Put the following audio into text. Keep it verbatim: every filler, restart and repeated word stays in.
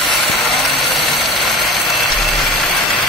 (no speech)